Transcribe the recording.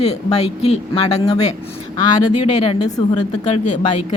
ബൈക്കിൽ മടങ്ങവേ ആരതിയുടെ രണ്ട് സുഹൃത്തുക്കൾക്ക് ബൈക്ക്.